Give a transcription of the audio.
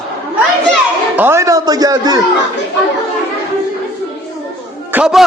Önce. Aynı anda geldi. Kaba.